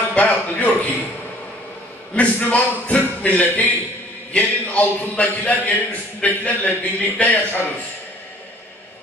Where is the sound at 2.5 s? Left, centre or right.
Left.